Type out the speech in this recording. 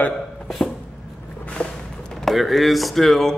There is still